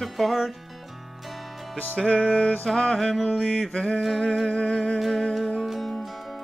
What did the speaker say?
To part, just as I'm leaving.